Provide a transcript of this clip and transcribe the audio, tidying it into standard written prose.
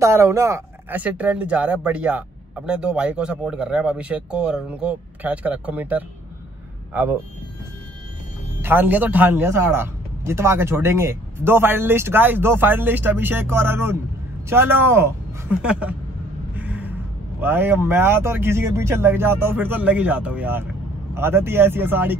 बता रहा हूँ ना, ऐसे ट्रेंड जा रहा है बढ़िया। अपने दो भाई को सपोर्ट कर रहे हैं, अभिषेक को और अरुण को, खींच कर रखो मीटर। अब ठान लिया तो ठान लिया, साड़ा जितवा के छोड़ेंगे। दो फाइनलिस्ट गाइस, दो फाइनलिस्ट अभिषेक और अरुण। चलो भाई मैं तो किसी के पीछे लग जाता हूँ फिर तो लग ही जाता हूँ यार, आदत ही ऐसी है साड़ी।